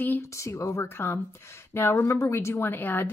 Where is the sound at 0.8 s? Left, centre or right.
Left.